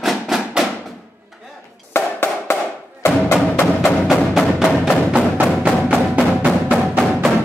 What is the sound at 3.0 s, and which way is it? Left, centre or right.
Music, left.